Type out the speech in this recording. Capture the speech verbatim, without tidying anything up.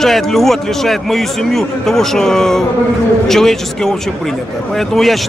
Лишает льгот, лишает мою семью того, что человеческое общепринято. Поэтому я считаю,